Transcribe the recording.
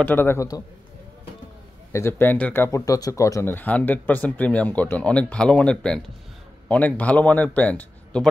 দোপাট্টাটা দেখো তো, এই যে প্যান্টের কাপড়টা হচ্ছে কটনের, 100% প্রিমিয়াম কটন, অনেক ভালো মানের প্যান্ট, অনেক ভালো মানের প্যান্ট।